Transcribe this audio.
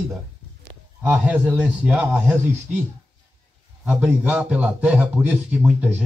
A resilienciar, a resistir, a brigar pela terra, por isso que muita gente.